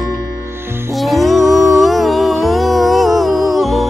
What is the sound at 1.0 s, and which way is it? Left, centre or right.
Music, centre.